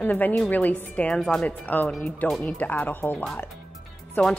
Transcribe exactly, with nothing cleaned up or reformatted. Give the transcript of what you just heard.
And the venue really stands on its own. You don't need to add a whole lot. So on